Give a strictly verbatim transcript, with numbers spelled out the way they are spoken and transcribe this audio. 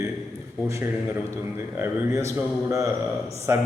Post చేయడం జరుగుతుంది. ఆ వీడియోస్లో కూడా సబ్.